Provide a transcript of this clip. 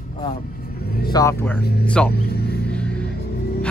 software. So.